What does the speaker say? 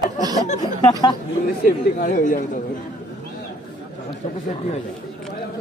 Safety card হয়ে যাবে তখন। তখন চোখে সেফটি হয়ে যায়।